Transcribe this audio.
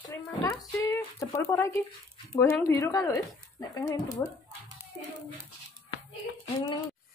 Terima kasih. Jebol apa lagi? Goyang biru kan lho, Is. Nek pengen dhuwur. Ini.